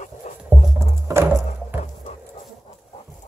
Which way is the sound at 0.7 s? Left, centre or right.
Right.